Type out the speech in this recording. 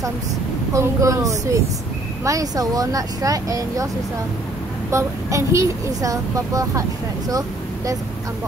Some homegrown sweets. Mine is a walnut stripe and yours is a and he is a purple heart stripe. So let's unbox.